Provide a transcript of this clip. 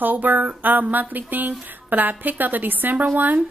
October monthly thing, but I picked up the December one.